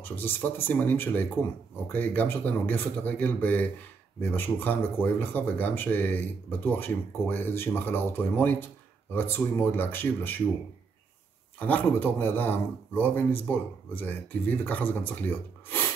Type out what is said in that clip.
עכשיו, זו שפת הסימנים של היקום, אוקיי? גם כשאתה נוגף את הרגל בשולחן וכואב לך, וגם שבטוח שאם קורה איזושהי מחלה אוטואימונית, רצוי מאוד להקשיב לשיעור. אנחנו בתור בני אדם לא אוהבים לסבול, וזה טבעי וככה זה גם צריך להיות.